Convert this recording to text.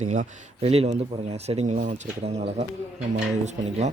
சரிங்களா? வெளியில் வந்து பாருங்கள், செடிங்கெல்லாம் வச்சுருக்குறாங்க அழகாக, நம்ம யூஸ் பண்ணிக்கலாம்.